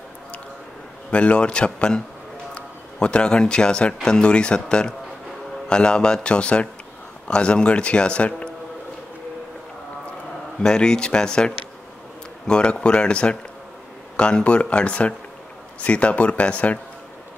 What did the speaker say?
Vellore 56, Uttarakhand 66, tandoori 70, Allahabad 64, Azamgarh 66, Bahraich 65, Gorakhpur 68, Kanpur 68, Sitapur 65।